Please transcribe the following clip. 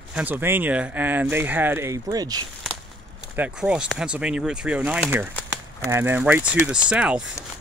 Pennsylvania, and they had a bridge that crossed Pennsylvania Route 309 here. And then right to the south